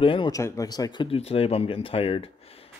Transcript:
In, which like I said, I could do today, but I'm getting tired.